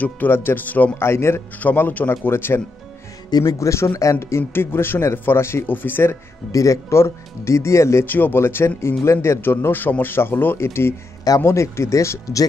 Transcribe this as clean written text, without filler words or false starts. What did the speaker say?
যুক্তরাজ্যের শ্রম আইনের সমালোচনা করেছেন। ইমিগ্রেশন অ্যান্ড ইন্টিগ্রেশনের ফরাসি অফিসের ডিরেক্টর দিদিয়ে লেচিও বলেছেন, ইংল্যান্ডের জন্য সমস্যা হলো এটি এমন একটি দেশ যে